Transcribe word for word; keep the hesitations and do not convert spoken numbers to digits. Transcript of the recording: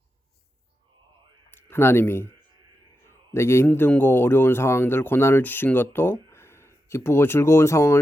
하나님이 내게 힘들고 어려운 상황들, 고난을 주신 것도 기쁘고 즐거운 상황을